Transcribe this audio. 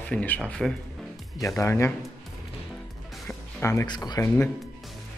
Nie szafy, jadalnia, aneks kuchenny.